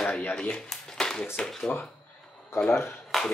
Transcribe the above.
यार ये देख सकते हो कलर।